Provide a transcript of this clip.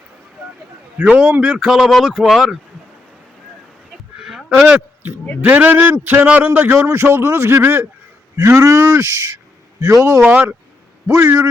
Yoğun bir kalabalık var. Evet, derenin kenarında görmüş olduğunuz gibi yürüyüş yolu var. Bu yürüyüş